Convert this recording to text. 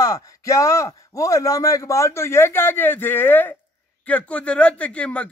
क्या वो अल्लामा इकबाल तो ये कह गए थे कि कुदरत की।